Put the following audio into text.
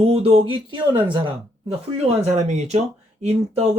도덕이 뛰어난 사람, 그러니까 훌륭한 사람이겠죠. 인덕을.